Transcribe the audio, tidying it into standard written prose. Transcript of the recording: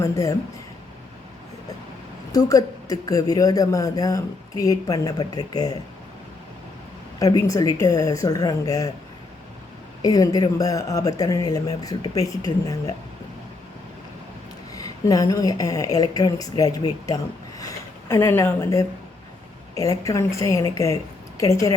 வந்து தூக்கத்துக்கு விரோதமாக தான் க்ரியேட் பண்ணப்பட்டிருக்கு அப்படின்னு சொல்லிட்டு சொல்கிறாங்க. இது வந்து ரொம்ப ஆபத்தான நிலைமை அப்படின்னு சொல்லிட்டு பேசிகிட்டு இருந்தாங்க. நானும் எலக்ட்ரானிக்ஸ் கிராஜுவேட் தான். ஆனால் நான் வந்து எலக்ட்ரானிக்ஸை எனக்கு கிடைச்ச.